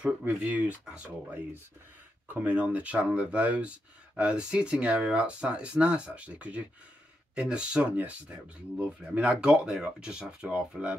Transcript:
Reviews, as always, coming on the channel of those. The seating area outside, it's nice actually, because you in the sun yesterday, it was lovely. I mean, I got there just after 11:30.